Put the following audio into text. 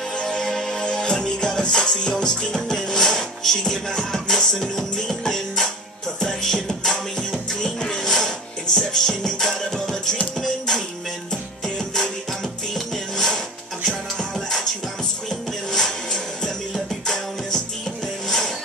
Honey got a sexy on steaming. She giving hotness a new meaning. Perfection, mommy, you gleaming. Inception, you got a brother dreaming, dreaming. Damn, baby, I'm fiending. I'm tryna holler at you, I'm screaming. Let me love you down this evening.